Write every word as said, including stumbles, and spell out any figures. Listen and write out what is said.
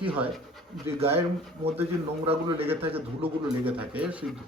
কি হয় যে গায়ের মধ্যে যে নোংরাগুলো লেগে থাকে, ধুলোগুলো লেগে থাকে, সেই।